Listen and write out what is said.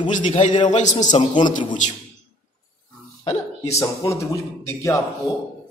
त्रिभुज दिखाई दे रहा होगा, इसमें समकोण त्रिभुज है ना, ये समकोण त्रिभुज दिख गया आपको।